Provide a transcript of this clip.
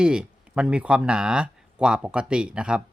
มันมีความหนากว่าปกตินะครับ